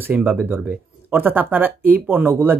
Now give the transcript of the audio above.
সেমভাবে ধরবে। অর্থাৎ আপনারা এই পণ্যগুলো